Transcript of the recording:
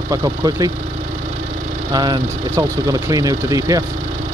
Back up quickly, and it's also going to clean out the DPF.